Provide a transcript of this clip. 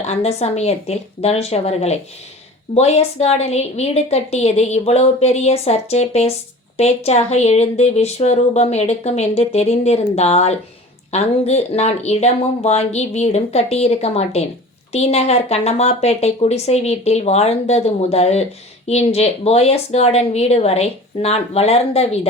அந்த சமயத்தில் தனுஷ் அவர்களை. போயஸ் கார்டனில் வீடு கட்டியது இவ்வளவு பெரிய சர்ச்சை பேச்சாக எழுந்து விஸ்வரூபம் எடுக்கும் என்று தெரிந்திருந்தால் அங்கு நான் இடமும் வாங்கி வீடும் கட்டியிருக்க மாட்டேன். தி. நகர் கண்ணம்மாப்பேட்டை குடிசை வீட்டில் வாழ்ந்தது முதல் இன்று போயஸ் கார்டன் வீடு வரை நான் வளர்ந்த விதம்.